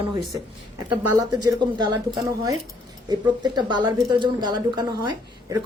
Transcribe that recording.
হয়েছে। একটা বালাতে যেরকম গালা ঢুকানো হয়, এই প্রত্যেকটা বালার ভিতরে যেমন গালা ঢুকানো হয়, এরকম।